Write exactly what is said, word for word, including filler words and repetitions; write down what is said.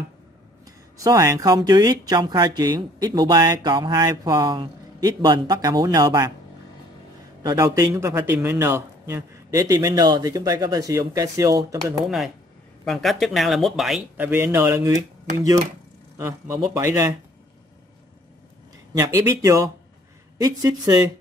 Số hạng không chứa x trong khai triển x mũ ba cộng hai phần x bình tất cả mũ n bằng. Rồi đầu tiên chúng ta phải tìm n nha. Để tìm n thì chúng ta có thể sử dụng Casio trong tình huống này bằng cách chức năng là mode bảy, tại vì n là nguyên nguyên dương. À, mở mode bảy ra, nhập fx vô, x shift c.